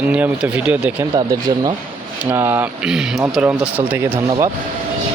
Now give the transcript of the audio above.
নিয়মিত ভিডিও দেখেন তাদের জন্য অন্তর অন্তঃস্থল থেকে ধন্যবাদ।